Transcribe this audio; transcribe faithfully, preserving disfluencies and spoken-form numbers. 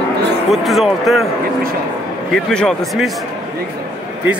o'ttiz olti yetmish olti. Ismingiz? Bekzod.